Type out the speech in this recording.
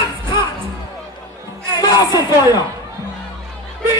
That's a fire.